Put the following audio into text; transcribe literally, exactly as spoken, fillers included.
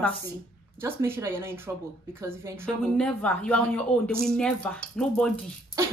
Just make sure that you're not in trouble, because if you're in trouble, they will never. You are on your own. They will never. Nobody.